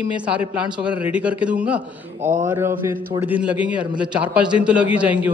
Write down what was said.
मैं सारे प्लांट्स वगैरह रेडी करके दूंगा और फिर थोड़े दिन लगेंगे यार, मतलब 4-5 दिन तो लग ही जाएंगे।